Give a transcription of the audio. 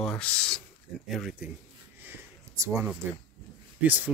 And everything. It's one of the peaceful.